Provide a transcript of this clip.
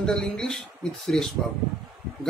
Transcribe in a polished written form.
General English with Suresh Babu.